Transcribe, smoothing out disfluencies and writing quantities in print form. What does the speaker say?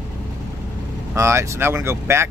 All right, so now we're gonna go back.